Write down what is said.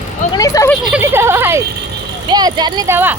1900 રૂપિયાની દવા આવી, 2000ની દવા.